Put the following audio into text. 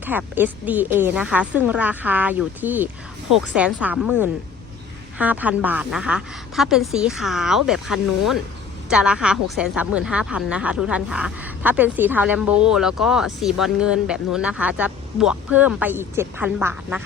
Cab SDA นะคะ ซึ่งราคาอยู่ที่ 635,000 บาทนะคะ ถ้าเป็นสีขาวแบบคันนู้น จะราคา 635,000 นะคะ ทุกท่านคะ ถ้าเป็นสีเทาแลมโบแล้วก็สีบรอนซ์เงินแบบนู้นนะคะ จะบวกเพิ่มไปอีก 7,000 บาทนะคะ